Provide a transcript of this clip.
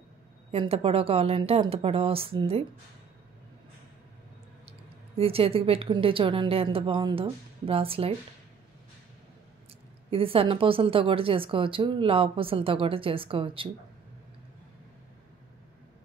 ఎంత పొడవు కావాలంటే అంత పొడవు వస్తుంది. ఇది చేతికి పెట్టుకుంటే చూడండి ఎంత బాగుందో బ్రాస్లైట్. ఇది సన్న పూసలతో కూడా చేసుకోవచ్చు, లావు పూసలతో కూడా చేసుకోవచ్చు.